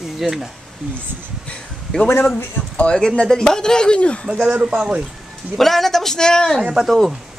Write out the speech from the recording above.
Diyan na. Easy. Ikaw ba na mag... Oh, game na, dali. Bakit na gagawin nyo? Maglalaro pa ako eh. Hindi pa. Wala na, tapos na yan. Kaya pa to.